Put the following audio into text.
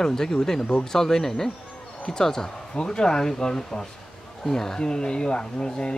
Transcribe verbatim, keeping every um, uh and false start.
हुन्छ कि हुँदैन? भोग चल्दैन होइन कि चल्छ? भोग त हामी गर्नुपर्छ यहाँ, किनभने यो हाम्रो चाहिँ।